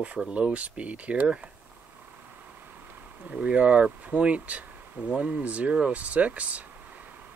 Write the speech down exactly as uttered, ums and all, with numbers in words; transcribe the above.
For low speed here. Here we are, point one zero six.